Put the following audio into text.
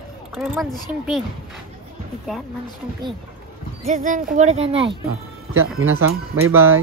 これまず新品。見て、まず新品。全然壊れてない。じゃあ皆さん、バイバイ。